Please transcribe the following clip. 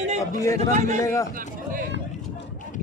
अभी एक रन मिलेगा।